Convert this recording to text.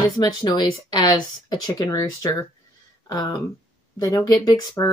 As much noise as a chicken rooster. They don't get big spurs.